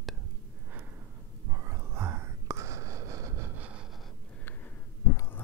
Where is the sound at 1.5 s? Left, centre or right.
Right.